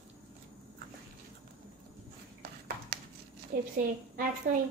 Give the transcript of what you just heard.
Oopsie. I accidentally.